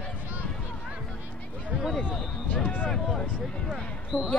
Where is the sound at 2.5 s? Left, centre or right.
Left.